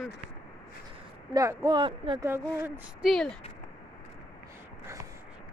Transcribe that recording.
Dat gwaan, dat a gwaan still.